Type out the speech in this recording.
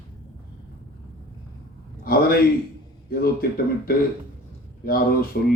அதனை ஏதோ திட்டமிட்டு யாரோ சொல்லி.